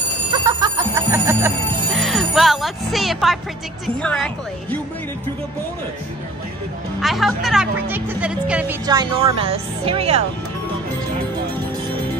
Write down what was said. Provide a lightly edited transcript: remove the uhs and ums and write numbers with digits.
Well, let's see if I predicted correctly. You made it to the bonus. I hope that I predicted that it's going to be ginormous. Here we go.